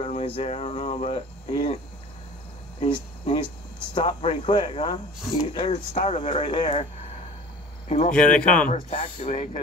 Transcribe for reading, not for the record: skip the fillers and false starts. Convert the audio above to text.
Runways there, I don't know, but he stopped pretty quick, huh? There's the start of it right there. Here they come. First taxiway.